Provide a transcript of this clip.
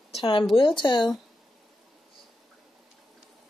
Time will tell.